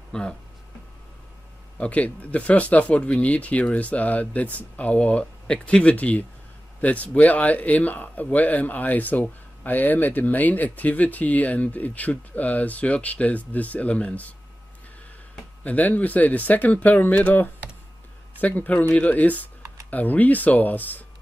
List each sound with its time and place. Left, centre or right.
0.1 s speech: centre
1.8 s speech: left
15.6 s speech: left